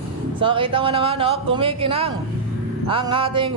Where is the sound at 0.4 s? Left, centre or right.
Centre.